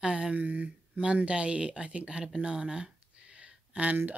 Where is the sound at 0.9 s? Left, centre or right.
Right.